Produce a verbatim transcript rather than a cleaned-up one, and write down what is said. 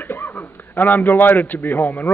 And I'm delighted to be home. And